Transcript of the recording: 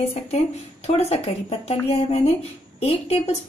ले सकते हैं। थोड़ा सा करी पत्ता लिया है मैंने, 1 टेबलस्पून।